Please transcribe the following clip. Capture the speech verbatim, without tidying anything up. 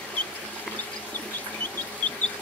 (no speech)